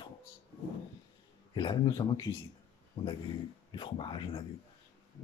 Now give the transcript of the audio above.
France. Et là, nous sommes en cuisine. On a vu les fromages, on a vu.